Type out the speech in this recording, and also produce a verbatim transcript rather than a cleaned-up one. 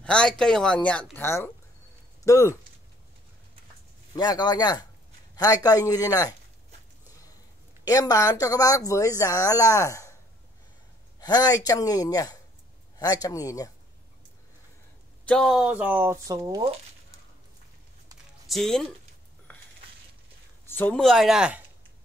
Hai cây hoàng nhạn tháng tư nha các bác nha. Hai cây như thế này. Em bán cho các bác với giá là hai trăm nghìn nha. hai trăm nghìn nha. Cho giò số chín, số mười này.